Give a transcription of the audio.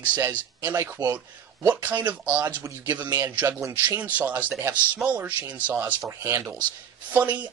Says, and I quote, "What kind of odds would you give a man juggling chainsaws that have smaller chainsaws for handles?" Funny.